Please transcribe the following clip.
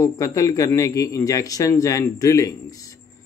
कत्ल करने की इंजेक्शन्स एंड ड्रिलिंग्स।